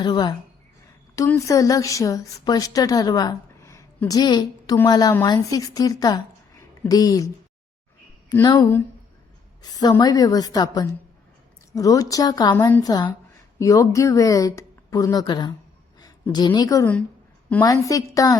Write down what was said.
ठरवा. तुमचं लक्ष स्पष्ट ठरवा, जे तुम्हाला मानसिक स्थिरता देईल. 9. समय व्यवस्थापन. रोजच्या कामांचा योग्य वेळेत पूर्ण करा, जेणेकरून मानसिक ताण.